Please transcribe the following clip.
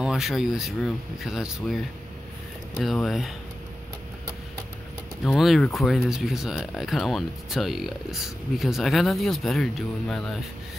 I want to show you his room because that's weird. Either way, I'm only recording this because I kind of wanted to tell you guys because I got nothing else better to do with my life.